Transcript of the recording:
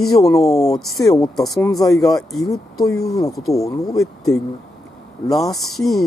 以上の知性を持った存在がいるというふうなことを述べているらしい。